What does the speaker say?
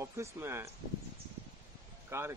Office में कार्य।